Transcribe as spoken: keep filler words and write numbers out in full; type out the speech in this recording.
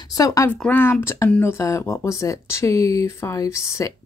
So I've grabbed another, what was it, two, five, six.